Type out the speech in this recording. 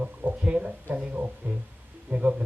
โอเคแล้ว แค่นี้ก็โอเค นี่ก็เป็น